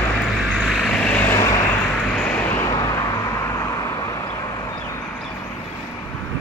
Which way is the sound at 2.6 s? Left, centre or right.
Left.